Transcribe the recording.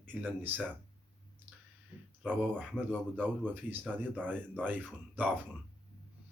İlla nisa. Ravahu Ahmed ve Ebu Davud ve fi isnadi da'ifun.